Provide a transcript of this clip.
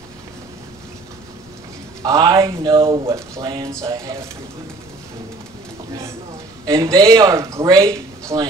I know what plans I have for you. And they are great plans.